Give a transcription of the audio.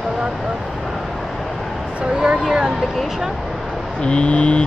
A lot of. So you're here on vacation?